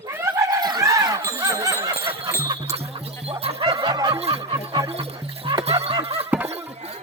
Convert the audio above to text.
அடி.